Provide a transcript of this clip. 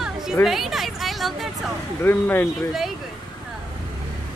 She's very nice. I love that song. Dream में entry. Very good.